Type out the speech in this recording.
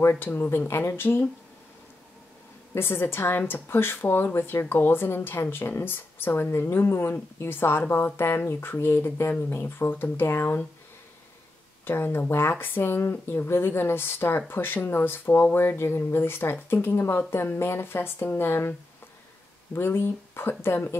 To moving energy. This is a time to push forward with your goals and intentions. So in the new moon, you thought about them, you created them, you may have wrote them down. During the waxing, you're really going to start pushing those forward. You're going to really start thinking about them, manifesting them, really put them